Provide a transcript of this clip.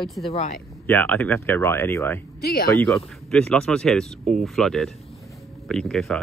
To the right. Yeah, I think we have to go right anyway. Do you? But you got this last time I was here, this was all flooded. But you can go first.